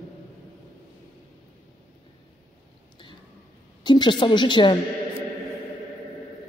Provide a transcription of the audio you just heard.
Tim przez całe życie